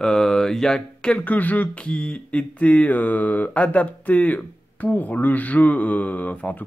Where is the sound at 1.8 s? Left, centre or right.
Left.